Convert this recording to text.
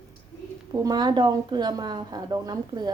ปูม้าดองเกลือมาค่ะ ดองน้ำเกลือ